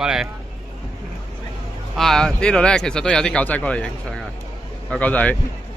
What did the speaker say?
過嚟。啊！呢度咧其實都有啲狗仔過嚟影相嘅，有狗仔。